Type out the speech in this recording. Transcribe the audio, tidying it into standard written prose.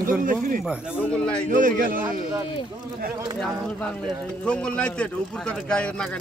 জঙ্গল নাই তো, উপর কাটে গায়ে নাগা।